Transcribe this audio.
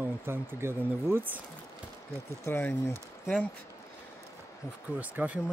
Time to get in the woods. Got to try a new tent. Of course, coffee.